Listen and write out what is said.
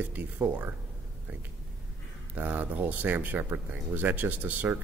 54, I think, the whole Sam Shepard thing. Was that just a circus?